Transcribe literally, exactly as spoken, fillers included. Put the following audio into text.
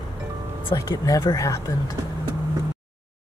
It's like it never happened.